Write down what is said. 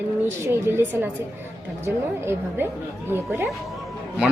নিশ্চয়ই রিলেশন আছে, তার জন্য এইভাবে ইয়ে করে।